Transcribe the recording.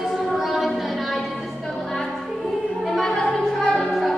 Sister Veronica and I did this double act, and my husband Charlie traveled.